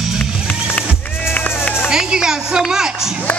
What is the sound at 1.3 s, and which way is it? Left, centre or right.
Run, left.